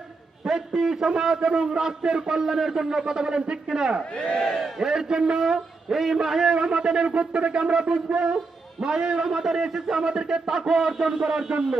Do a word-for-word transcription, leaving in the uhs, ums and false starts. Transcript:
ব্যক্তি, সমাজ এবং রাষ্ট্রের কল্যাণের জন্য। কথা বলেন ঠিক কিনা? এর জন্য এই মাহে রমাদানের গুরুত্বটাকে আমরা বুঝবো। মাহে রমাদান এসেছে আমাদেরকে তাকওয়া অর্জন করার জন্য।